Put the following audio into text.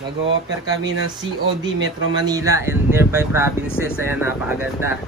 Nag-offer kami ng COD Metro Manila and nearby provinces. Ayan, napakaganda.